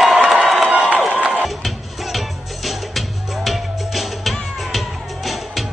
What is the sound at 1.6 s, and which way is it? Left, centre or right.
Music, centre.